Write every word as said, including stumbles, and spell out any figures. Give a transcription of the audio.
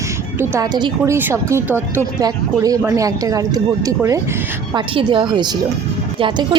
একটু তাড়াতাড়ি করেই সব কিছু তত্ত্ব প্যাক করে, মানে একটা গাড়িতে ভর্তি করে পাঠিয়ে দেওয়া হয়েছিল, যাতে করে।